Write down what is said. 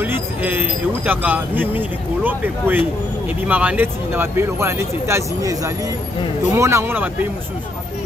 Ewutaka mingimingi likolo mpe ekwei, ebimaka ndeti na bapays lokola ndeti États-Unis ezali, tomona yango na bapays mosusu.